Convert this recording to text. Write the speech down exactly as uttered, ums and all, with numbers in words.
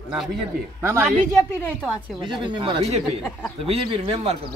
না বিজেপি? না না, বিজেপির তো আছে। বিজেপির মেম্বার আছে। বিজেপি তো বিজেপির মেম্বারকে।